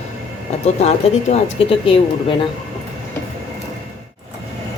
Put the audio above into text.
এত তাড়াতাড়ি তো আজকে তো কেউ উঠবে না।